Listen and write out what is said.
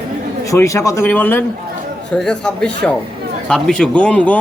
সরিষা কত করে বললেন? সরিষা 2600। 2600। গম?